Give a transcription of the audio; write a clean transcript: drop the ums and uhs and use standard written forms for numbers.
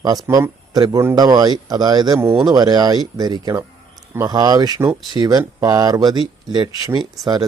ഭസ്മം ത്രിപുണ്ഡമായി, അതായത് 3 വരയായി ധരിക്കണം. മഹാവിഷ്ണു, ശിവൻ, പാർവതി, ലക്ഷ്മി,